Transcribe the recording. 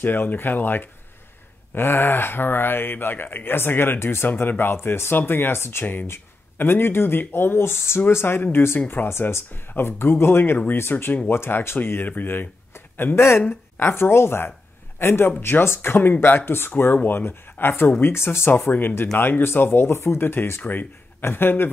Scale and you're kind of like, all right, like I guess I gotta do something about this. Something has to change. And then you do the almost suicide-inducing process of Googling and researching what to actually eat every day. And then, after all that, end up just coming back to square one after weeks of suffering and denying yourself all the food that tastes great, and then